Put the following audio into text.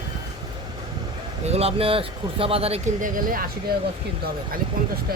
এগুলো আপনার খুচরা বাজারে কিনতে গেলে 80 টাকা গজ কিনতে হবে, খালি 50 টাকা।